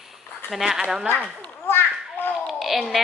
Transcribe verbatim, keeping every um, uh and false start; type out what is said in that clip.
But now I don't know. And now.